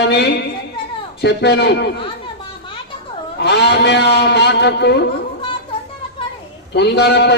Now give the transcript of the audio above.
అని చెప్పెను. ఆమె ఆ మాటకు తొందరపడి.